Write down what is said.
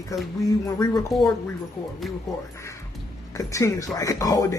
Because when we record, we record, we record. Continuous, like all day.